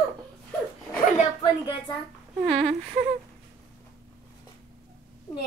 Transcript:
Handapan ka sa.